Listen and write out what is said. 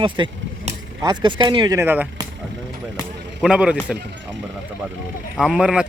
नमस्ते. आज कसं काय नियोजन आहे दादा? आज नवीन बैला बरोबर. कुणाबरोबर दिसेल? अंबरनाथचा बादल बरोबर. अंबरनाथ.